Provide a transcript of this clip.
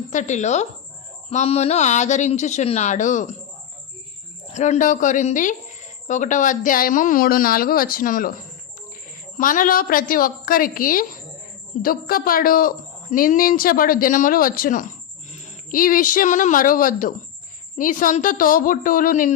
అంతటిలో మమ్మును ఆదరించుచున్నాడు. 2వ కొరింథీ 1వ అధ్యాయము 3-4 వచనములు. మనలో ప్రతి ఒక్కరికి దుఃఖపడు, నిందించబడు దినములు వచ్చును. ఈ విషయమును మరువద్దు. నీ సొంత తోబుట్టువులు నిన్ను.